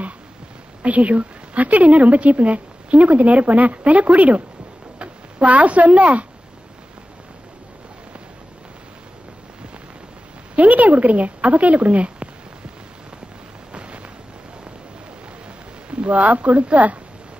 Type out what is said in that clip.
ஐயோ, ஃபர்ஸ்ட் டேனா ரொம்ப சீப்புங்க. இன்னும் கொஞ்சம் நேரம் போனா விலை கூடிடும். வா சொன்ன. எங்கிட்டே கொடுக்குறீங்க? அவ கையில கொடுங்க. வா கொடுத்த.